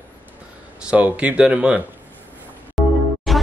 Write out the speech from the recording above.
So keep that in mind.